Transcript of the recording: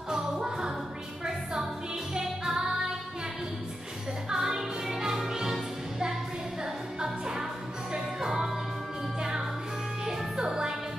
Oh, hungry for something that I can't eat. Then I hear that beat, that rhythm of town starts calling me down. It's like a